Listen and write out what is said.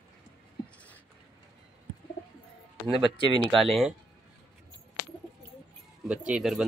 इसने बच्चे भी निकाले हैं, बच्चे इधर बंद।